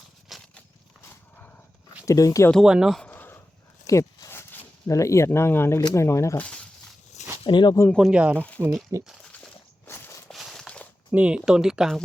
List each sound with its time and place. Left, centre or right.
0.3 s a sound: centre
2.0 s speech: left
2.6 s speech: centre
3.0 s a sound: left
3.8 s a sound: left
4.9 s speech: left
6.3 s speech: centre
7.4 s speech: left
8.1 s speech: centre
8.6 s speech: right
9.8 s walk: left
10.3 s walk: centre
11.1 s speech: centre